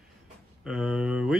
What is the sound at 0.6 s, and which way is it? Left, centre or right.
Speech, centre.